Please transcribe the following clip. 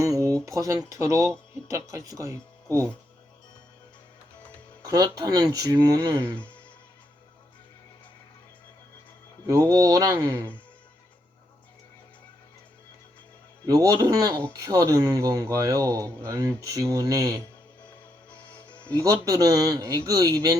5%로 획득할 수가 있고, 그렇다는 질문은 요거랑 요거들은 어떻게 얻는 건가요? 라는 질문에 이것들은 에그 이벤트.